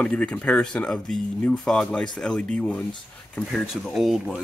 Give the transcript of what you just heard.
I'm going to give you a comparison of the new fog lights, the LED ones, compared to the old ones.